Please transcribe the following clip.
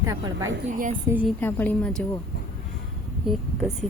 સીતાફળ બાકી ગયા છે. સીતાફળીમાં જુઓ, એક.